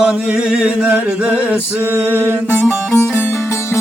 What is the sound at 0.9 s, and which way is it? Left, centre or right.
Mantra, right.